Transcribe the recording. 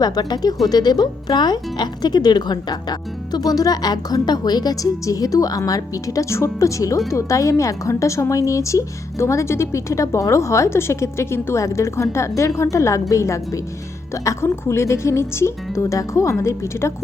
ব্যাপারটাকে হতে দেব প্রায় 1 থেকে 1.5 ঘন্টা। তো বন্ধুরা, 1 ঘন্টা হয়ে গেছে। যেহেতু আমার পিঠেটা ছোট্ট ছিল তো তাই আমি 1 ঘন্টা সময় নিয়েছি। তোমাদের যদি পিঠেটা বড় হয় তো সেক্ষেত্রে কিন্তু 1-1.5 ঘন্টা, 1.5 ঘন্টা লাগবেই লাগবে। তো এখন খুলে দেখে নিচ্ছি। তো দেখো আমাদের পিঠেটা।